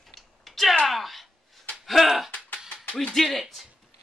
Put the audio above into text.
We did it!